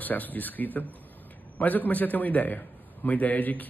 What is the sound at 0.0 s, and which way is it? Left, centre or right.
A man's voice, left.